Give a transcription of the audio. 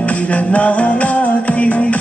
的那拉提。